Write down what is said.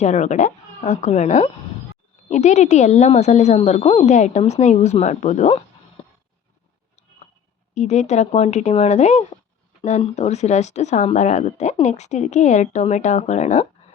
Jar ಒಳಗಡೆ ಹಾಕ್ಕೊಳ್ಳೋಣ. ಇದೇ ರೀತಿ ಎಲ್ಲ ಮಸಾಲೆ ಸಾಂಬಾರಿಗೂ ಇದೇ ಐಟಮ್ಸ್ನ ಯೂಸ್ ಮಾಡ್ಬೋದು. ಇದೇ ಥರ ಕ್ವಾಂಟಿಟಿ ಮಾಡಿದ್ರೆ ನಾನು ತೋರಿಸಿರೋಷ್ಟು ಸಾಂಬಾರು ಆಗುತ್ತೆ. ನೆಕ್ಸ್ಟ್ ಇದಕ್ಕೆ 2 ಟೊಮೆಟೊ ಹಾಕ್ಕೊಳ್ಳೋಣ.